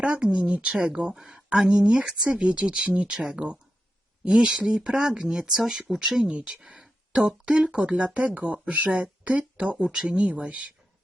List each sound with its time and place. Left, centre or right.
0.0 s speech: right
1.1 s speech: centre; by 9.4 s right
9.7 s speech: centre
10.2 s speech: right